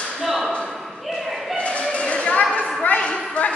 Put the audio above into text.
No. Here, Your dog was right in front.